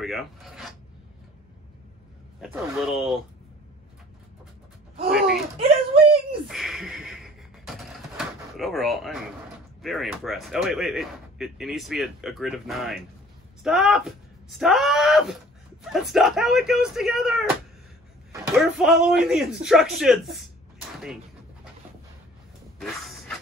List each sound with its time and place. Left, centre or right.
0.0 s speech: centre
2.4 s speech: centre
5.6 s speech: centre
6.5 s a sound: centre
8.5 s speech: centre
22.8 s a sound: centre